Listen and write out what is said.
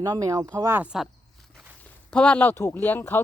เนาะแมวเพราะว่าเราถูกเลี้ยงเขา